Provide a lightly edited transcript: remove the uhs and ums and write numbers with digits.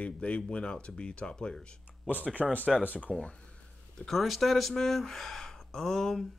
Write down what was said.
They went out to be top players. What's the current status of Corn? The current status, man.